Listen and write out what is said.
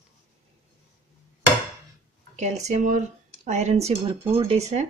Calcium और iron से भरपूर डिश है।